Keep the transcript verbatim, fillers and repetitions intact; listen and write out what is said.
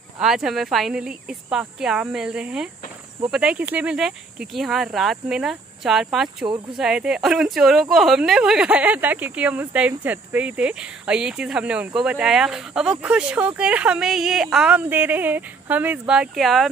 आज हमें फाइनली इस बाग के आम मिल रहे हैं। वो पता है किस लिए मिल रहे हैं? क्योंकि यहाँ रात में ना चार पांच चोर घुस आए थे और उन चोरों को हमने भगाया था, क्योंकि हम उस टाइम छत पे ही थे और ये चीज़ हमने उनको बताया और वो खुश होकर हमें ये आम दे रहे हैं। हम इस बाग के आम।